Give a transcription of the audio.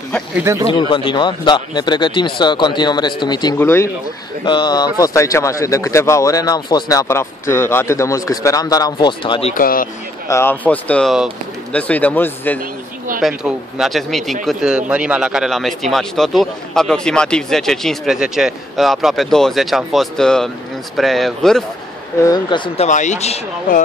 Meetingul continuă? Da, ne pregătim să continuăm restul meetingului. Am fost aici mai de câteva ore, n-am fost neapărat atât de mulți cât speram, dar am fost, adică am fost destul de mulți pentru acest meeting, cât mărimea la care l-am estimat și totul, aproximativ 10, 15, aproape 20 am fost înspre vârf. Încă suntem aici.